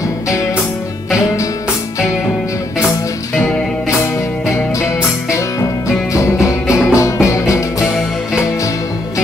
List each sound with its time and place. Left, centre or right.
6.1 s music: left